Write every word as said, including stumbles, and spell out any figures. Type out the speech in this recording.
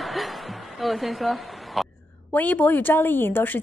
那我先说。王一博与赵丽颖都是。